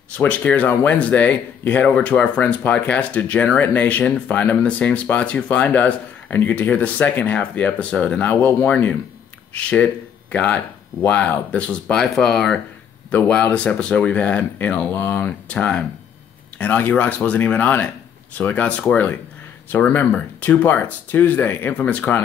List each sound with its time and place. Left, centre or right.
0.2 s speech: centre
19.9 s speech: left